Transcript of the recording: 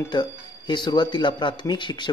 हे सुरुवातीला प्राथमिक शिक्षक.